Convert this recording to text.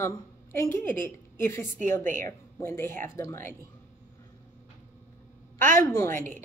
And get it if it's still there when they have the money. I want it.